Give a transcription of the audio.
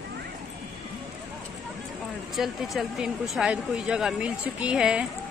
और चलते चलते इनको शायद कोई जगह मिल चुकी है।